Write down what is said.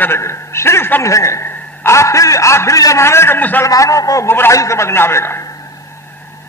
करेंगे, शिर्क समझेंगे। आखिरी आखिरी जमाने के मुसलमानों को गुमराही समझ में आवेगा।